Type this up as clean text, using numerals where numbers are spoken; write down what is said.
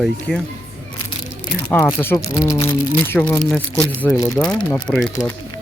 А, це щоб нічого не скользило, да? Наприклад.